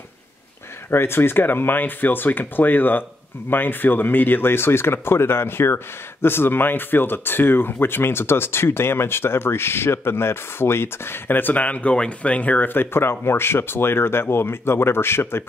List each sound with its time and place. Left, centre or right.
0.8 s speech: left